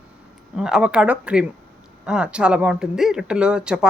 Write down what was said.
Avocado cream చాలా బాగుంటుంది. రొట్టెలు, చపాతీ.